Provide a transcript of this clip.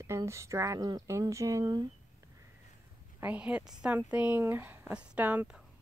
And Straton engine. I hit something, a stump.